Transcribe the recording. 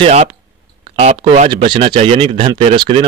आपको आज बचना चाहिए, यानी धनतेरस के दिन।